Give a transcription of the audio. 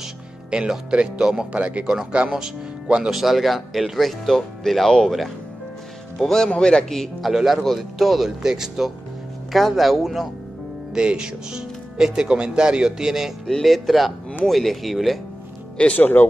En los tres tomos para que conozcamos cuando salga el resto de la obra. Podemos ver aquí, a lo largo de todo el texto, cada uno de ellos. Este comentario tiene letra muy legible, eso es lo